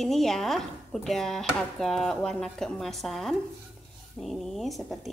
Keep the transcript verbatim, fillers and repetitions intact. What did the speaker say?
Ini ya, udah agak warna keemasan. Nah, ini seperti